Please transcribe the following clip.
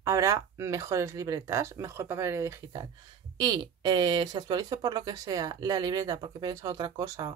Habrá mejores libretas, mejor papelería digital. Y si actualizo por lo que sea la libreta porque he pensado otra cosa.